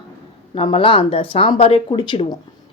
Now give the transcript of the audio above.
நம்மலாம் அந்த சாம்பாரே குடிச்சிடுவோம்.